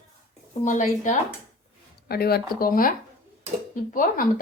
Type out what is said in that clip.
சும்மா லைட்டாக அப்படி வறுத்துக்கோங்க. இப்போது நம்ம